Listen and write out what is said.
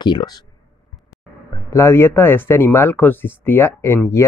kilos. La dieta de este animal consistía en